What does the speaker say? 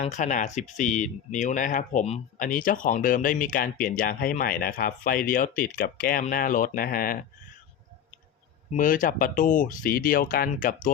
ขนาด 14 นิ้วนะครับผม อันนี้เจ้าของเดิมได้มีการเปลี่ยนยางให้ใหม่นะครับ ไฟเลี้ยวติดกับแก้มหน้ารถนะฮะ มือจับประตูสีเดียวกันกับตัว